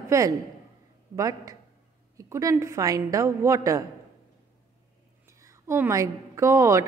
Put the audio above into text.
Well, but he couldn't find the water. "Oh my God,